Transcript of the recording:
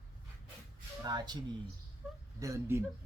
ราชินีเดินดิน